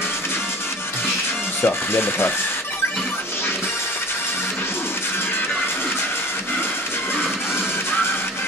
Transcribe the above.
Все, бедный Кракс.